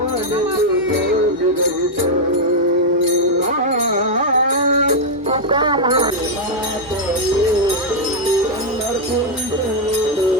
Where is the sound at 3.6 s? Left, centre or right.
Right.